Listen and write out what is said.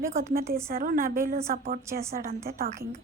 కొత్తిమీర తీశారు. నబీల్ సపోర్ట్ చేశాడు అంతే టాకింగ్.